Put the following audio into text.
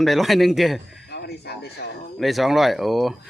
ได้100เจ้ เราได้สามได้สอง ได้200โอ้